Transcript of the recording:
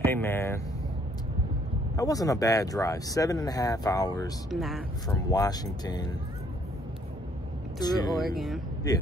Hey man, that wasn't a bad drive. 7.5 hours from Washington through Oregon. Yeah,